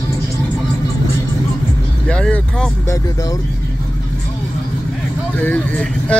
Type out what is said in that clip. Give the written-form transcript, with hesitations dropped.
Y'all hear a coughing back there, though.